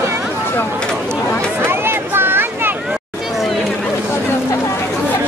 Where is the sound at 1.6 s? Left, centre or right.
Right.